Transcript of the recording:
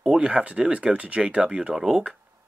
All you have to do is go to jw.org.